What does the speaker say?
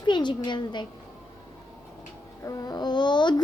5 gwiazdek. O,